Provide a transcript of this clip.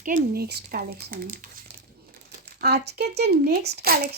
Next কালেকশানে। আজকের যে next collection.